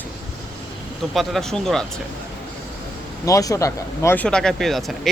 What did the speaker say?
দোপাট্টাটা সুন্দর আছে। 900 টাকা, 900 টাকায় পেয়ে যাচ্ছেন।